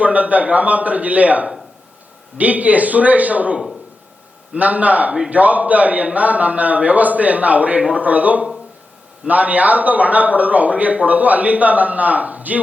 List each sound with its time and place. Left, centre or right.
0.0 s speech: right